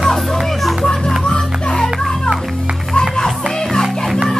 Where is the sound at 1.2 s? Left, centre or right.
Left.